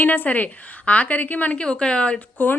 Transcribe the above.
అయినా సరే ఆఖరికి మనకి ఒక కోన్.